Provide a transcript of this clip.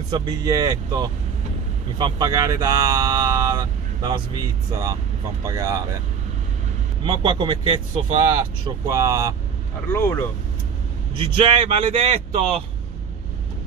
Senza biglietto. Mi fanno pagare dalla Svizzera. Mi fanno pagare. Ma qua come cazzo faccio qua? Arlolo. GJ maledetto!